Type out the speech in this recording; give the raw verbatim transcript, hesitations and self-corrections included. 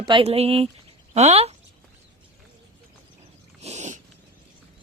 પાઈ લઈ. હા.